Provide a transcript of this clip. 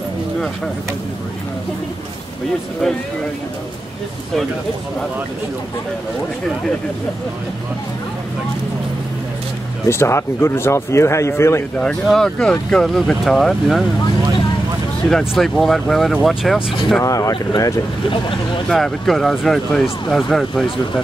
No, they didn't. We used to be Mr. Hutton, good result for you. How are you feeling? Doug? Oh, good, good. A little bit tired, you know. You don't sleep all that well in a watch house. No, I can imagine. No, but good. I was very pleased. I was very pleased with that.